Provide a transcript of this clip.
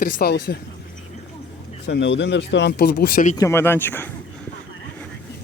Сталося. Це не один ресторан позбувся літнього майданчика.